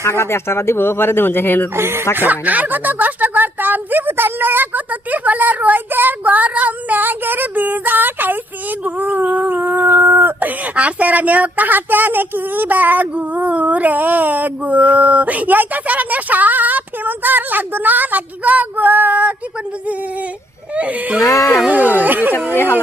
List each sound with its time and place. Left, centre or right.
0.0 s speech: left
1.7 s speech: right
2.1 s speech: right
20.7 s speech: right
21.2 s music: left
21.7 s speech: right